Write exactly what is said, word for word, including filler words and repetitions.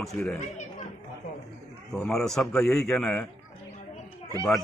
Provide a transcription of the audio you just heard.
भी रहे हैं। तो हमारा सबका यही कहना है कि भारतीय।